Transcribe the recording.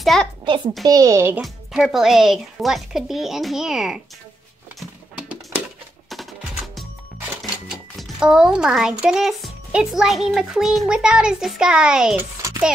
Up, this big purple egg. What could be in here? Oh my goodness, it's Lightning McQueen without his disguise.